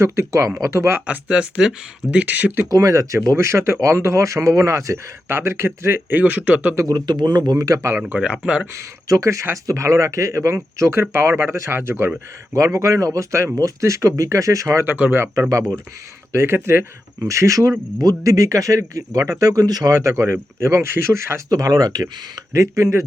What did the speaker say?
শক্তি কম অথবা আস্তে আস্তে দৃষ্টিশক্তি কমে যাচ্ছে, ভবিষ্যতে অন্ধ হওয়ার সম্ভাবনা আছে, তাদের ক্ষেত্রে এই ওষুধটি অত্যন্ত গুরুত্বপূর্ণ ভূমিকা পালন করে। আপনার চোখের স্বাস্থ্য ভালো রাখে এবং চোখের পাওয়ার বাড়াতে সাহায্য করবে। গর্ভকালীন অবস্থায় মস্তিষ্ক বিকাশে সহায়তা করবে আপনার বাবুর। তো এক্ষেত্রে শিশুর বুদ্ধি বিকাশের ঘটাতেও কিন্তু সহায়তা করে এবং শিশুর স্বাস্থ্য ভালো রাখে। হৃৎপিণ্ডের।